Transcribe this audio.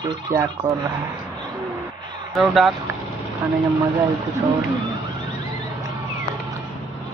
ये क्या कर रहा है। डार्क खाने का मजा ही कुछ और है।